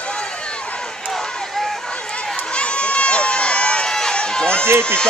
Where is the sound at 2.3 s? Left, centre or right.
Left.